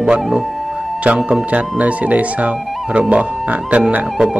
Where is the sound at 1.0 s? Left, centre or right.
Right.